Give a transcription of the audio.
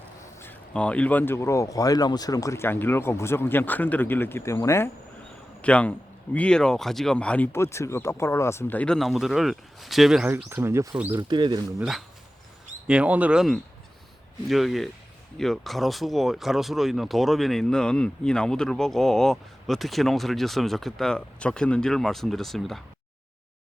일반적으로 과일나무처럼 그렇게 안 길렀고 무조건 그냥 크는 대로 길렀기 때문에 그냥 위로 가지가 많이 뻗치고 똑바로 올라갔습니다. 이런 나무들을 재배를 할 것 같으면 옆으로 늘어뜨려야 되는 겁니다. 예, 오늘은 여기 가로수로 있는 도로변에 있는 이 나무들을 보고 어떻게 농사를 지었으면 좋겠는지를 말씀드렸습니다.